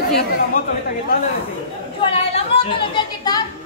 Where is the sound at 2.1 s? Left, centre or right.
Left.